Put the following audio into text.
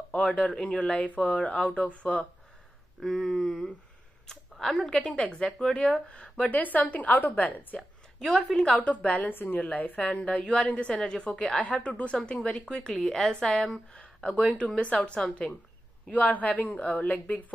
order in your life or out of I'm not getting the exact word here, but there's something out of balance. Yeah, you are feeling out of balance in your life, and you are in this energy of, okay, I have to do something very quickly, else I am going to miss out something. You are having like big